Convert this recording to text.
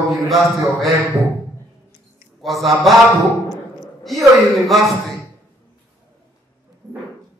University of Embu, kwa sababu hiyo university.